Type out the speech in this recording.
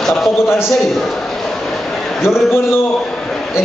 Tampoco tan serio. Yo recuerdo en